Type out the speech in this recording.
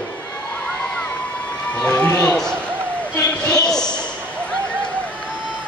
Paul Wieland. Punt.